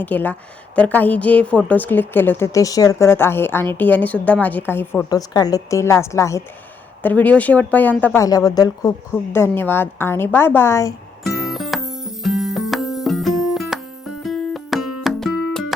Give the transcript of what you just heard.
केला. तर काही जे फोटोज क्लिक केले होते ते शेअर करत आहे आणि टियानेसुद्धा माझे काही फोटोज काढले, ते लास्टला आहेत. तर व्हिडिओ शेवटपर्यंत पाहिल्याबद्दल खूप खूप धन्यवाद आणि बाय बाय.